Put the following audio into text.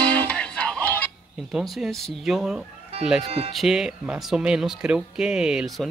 Entonces yo la escuché más o menos, creo que el sonido.